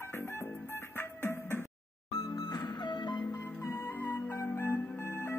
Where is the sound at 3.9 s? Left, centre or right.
Left.